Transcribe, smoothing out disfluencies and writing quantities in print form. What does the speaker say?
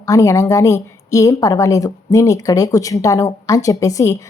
అని అనగానే, ఏం పర్వాలేదు, నేను ఇక్కడే కూర్చుంటాను అని చెప్పేసి.